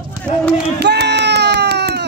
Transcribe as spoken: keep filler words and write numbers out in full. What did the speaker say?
Ba!